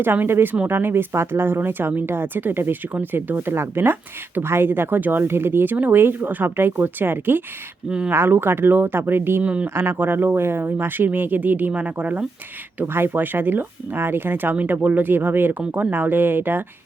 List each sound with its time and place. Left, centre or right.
0.0 s speech: right
7.9 s speech: centre
8.1 s speech: right
9.4 s speech: centre
9.6 s speech: right
14.5 s speech: right